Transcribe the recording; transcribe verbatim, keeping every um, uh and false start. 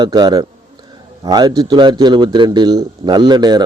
காரர். ஆயிரத்தி தொள்ளாயிரத்தி எழுபத்தி ரெண்டில் நல்ல நேரம்.